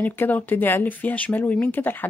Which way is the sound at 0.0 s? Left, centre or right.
Left.